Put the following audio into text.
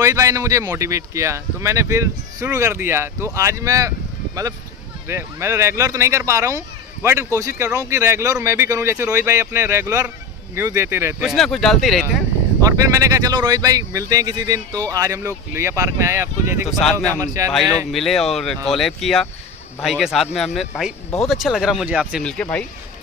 रोहित भाई ने मुझे मोटिवेट किया तो मैंने फिर शुरू कर दिया। तो आज मैं मतलब मैं रेगुलर तो नहीं कर पा रहा हूँ, बट कोशिश कर रहा हूँ कि रेगुलर मैं भी करूँ, जैसे रोहित भाई अपने रेगुलर न्यूज़ देते रहते हैं, कुछ ना कुछ डालते ही रहते हैं। और फिर मैंने कहा चलो रोहित भाई मिलते हैं किसी दिन, तो आज हम लोग लोहिया पार्क में आए, आपको जैसे तो साथ में हम भाई लोग मिले और कोलैब किया भाई के साथ में हमने। भाई बहुत अच्छा लग रहा मुझे आपसे मिलके भाई।